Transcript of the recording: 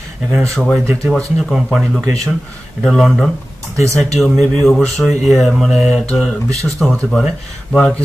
এখানে সবাই দেখতে পাচ্ছেন যে কোম্পানি লোকেশন এটা লন্ডন। তো এই সাইটটিও মেবি অবশ্যই মানে এটা বিশ্বস্ত হতে পারে বা।